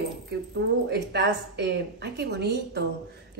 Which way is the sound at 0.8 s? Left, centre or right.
Right.